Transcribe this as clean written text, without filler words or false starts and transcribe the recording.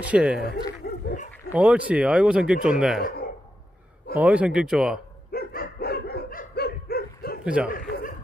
옳지. 옳지. 아이고, 성격 좋네. 어이, 성격 좋아. 그죠?